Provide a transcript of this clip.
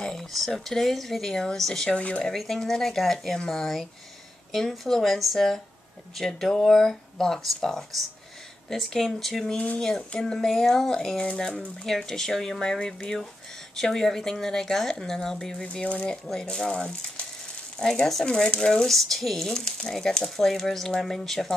Okay, so today's video is to show you everything that I got in my Influenster J'adore Voxbox. This came to me in the mail, and I'm here to show you my review, show you everything that I got, and then I'll be reviewing it later on. I got some Red Rose tea. I got the flavors lemon, chiffon.